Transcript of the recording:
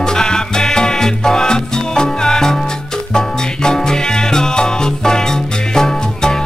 Dame tu azúcar, que yo quiero sentir tu.